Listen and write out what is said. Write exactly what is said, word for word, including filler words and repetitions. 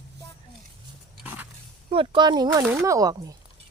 งวดก่อนนี่งวดนี้มันมาออกนี่